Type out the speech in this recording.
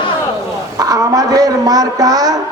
আমাদের মার্কা।